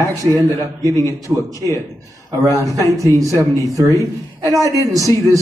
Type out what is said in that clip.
Actually ended up giving it to a kid around 1973, and I didn't see this.